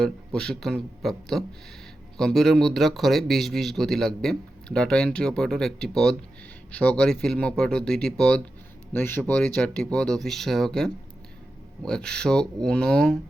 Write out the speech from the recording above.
প্রশিক্ষণপ্রাপ্ত। কম্পিউটার মুদ্রাক্ষরে 20-20 গতি লাগবে। Data entry operator একটি পদ, সহকারী ফিল্ম অপারেটর দুইটি পদ, নৈশ প্রহরী চারটি পদ, অফিস সহায়কে 100।